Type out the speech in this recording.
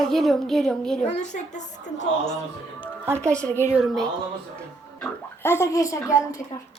Geliyorum, geliyorum, geliyorum. Ölürsek de sıkıntı olur. Ağlama sakın. Arkadaşlar, geliyorum ben. Ağlama sakın. Evet arkadaşlar, geldim tekrar.